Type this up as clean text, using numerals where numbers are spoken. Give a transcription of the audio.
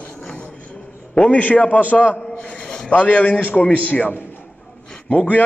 ომი შეაფასა ტალიავინის კომისიამ.